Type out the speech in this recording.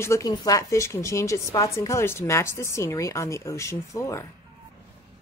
Looking flatfish can change its spots and colors to match the scenery on the ocean floor.